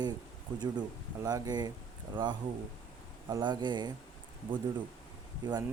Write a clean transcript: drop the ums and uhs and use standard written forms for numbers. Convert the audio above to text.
కుజుడు, అలాగే రాహువు, అలాగే బుధుడు ఇవన్నీ.